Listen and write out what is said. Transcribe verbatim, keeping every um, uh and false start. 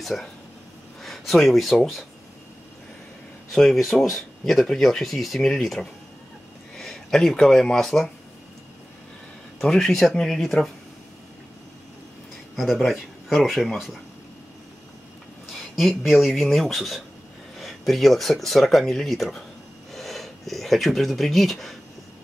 Соевый соус. Соевый соус где-то в пределах шестидесяти миллилитров. Оливковое масло тоже шестьдесят миллилитров. Надо брать хорошее масло. И белый винный уксус в пределах сорока миллилитров. Хочу предупредить,